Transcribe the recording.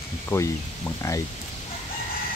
អង្គុយបង្អែក។